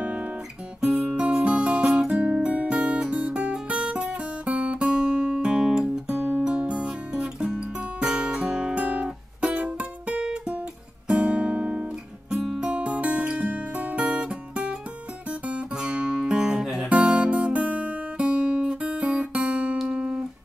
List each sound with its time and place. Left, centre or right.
0.0 s guitar: centre
0.7 s music: centre
3.6 s guitar: centre
6.4 s music: centre
11.1 s guitar: centre
12.5 s music: right
15.4 s guitar: centre
16.9 s guitar: centre
19.8 s music: centre